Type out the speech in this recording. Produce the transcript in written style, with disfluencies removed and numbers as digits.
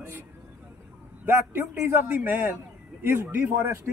The activities of the man is deforestation.